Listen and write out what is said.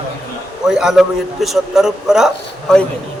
ওই আলমিয়তকে সত্যারোপ করা হয়নি।